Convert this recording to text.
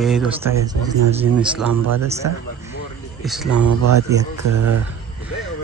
دوستای عزیز نازنین، اسلام آباد است. اسلام آباد یک.